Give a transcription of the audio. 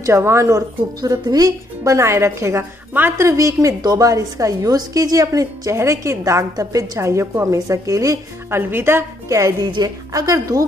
जवान और खूबसूरत भी बनाए रखेगा। मात्र वीक में 2 बार इसका यूज कीजिए। अपने चेहरे के दाग धब्बे झाइयों को हमेशा के लिए अलविदा कह दीजिए। अगर धूप